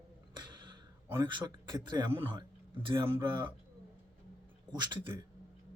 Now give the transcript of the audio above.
অনেক সব ক্ষেত্রে এমন হয় যে আমরা কুষ্টিতে।